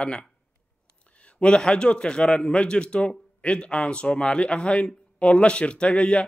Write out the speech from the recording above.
Wadaxaajoodka qaran ma jirto cid aan Soomaali ahayn oo la shirtagaya.